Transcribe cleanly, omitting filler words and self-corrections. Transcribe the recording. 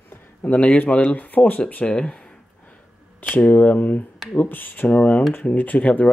And then I use my little forceps here to, oops, turn around. You need to have the